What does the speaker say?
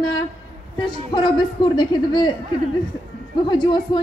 Na też choroby skórne, kiedy wychodziło słońce.